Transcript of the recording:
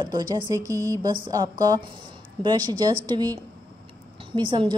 दो, जैसे कि बस आपका ब्रश जस्ट भी समझो।